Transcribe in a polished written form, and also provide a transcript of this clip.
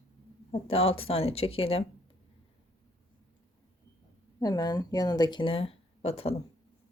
Hatta 6 tane çekelim. Hemen yanındakine batalım.